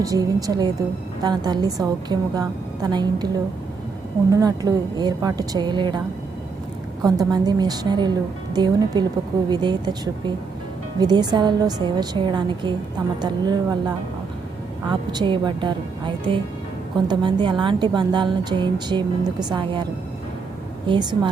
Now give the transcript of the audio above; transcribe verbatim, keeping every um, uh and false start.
జీవించలేదు? తన తల్లి సౌఖ్యముగా తన ఇంటిలో ఉండునట్లు ఏర్పాటు చేయలేడా? కొంతమంది మిషనరీలు దేవుని పిలుపుకు విధేయత చూపి విదేశాలలో సేవ చేయడానికి తమ తల్లుల వల్ల ఆపుచేయబడ్డారు. అయితే కొంతమంది అలాంటి బంధాలను జయించి ముందుకు సాగారు. యేసు.